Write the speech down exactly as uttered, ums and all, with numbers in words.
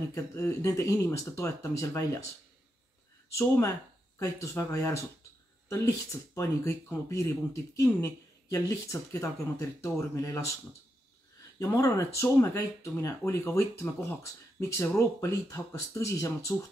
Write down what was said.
Nende inimeste toetamisel väljas. Soome käitus väga järsult. Ta lihtsalt pani kõik oma piiripunktid kinni ja lihtsalt kedagi oma territooriumile ei lasknud. Ja ma arvan, et Soome käitumine oli ka võtmekohaks, miks Euroopa Liit hakkas tõsisemalt suhtuma.